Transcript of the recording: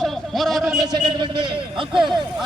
పోరాటం చేసేటటువంటి హక్కు.